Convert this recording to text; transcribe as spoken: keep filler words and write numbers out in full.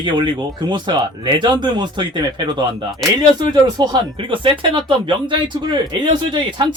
올리고 그 몬스터가 레전드 몬스터이기 때문에 패로 더한다. 에일리언 솔저를 소환, 그리고 세트해놨던 명장의 투구를 에일리언 솔저에게 장착.